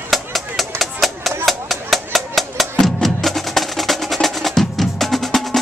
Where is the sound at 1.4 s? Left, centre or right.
Centre.